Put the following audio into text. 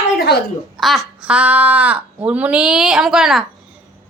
ঢালা দিল। আহ হা, উর্মুনি এমন করে না।